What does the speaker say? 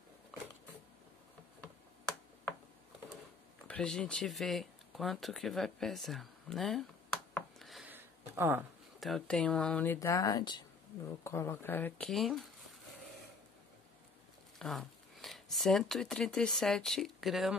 Pra gente ver quanto que vai pesar, né? Ó, então eu tenho uma unidade, vou colocar aqui, ó, 137 gramas.